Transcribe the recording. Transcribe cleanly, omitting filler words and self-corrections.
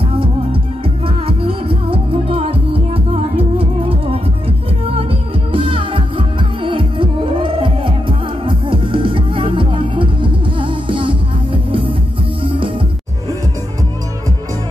ป่านนี้เขาคงกอดเมียกอดลูกรู้ดีว่าเราทำไม่ถูกแต่ความผูกมันยังคุ้นใจ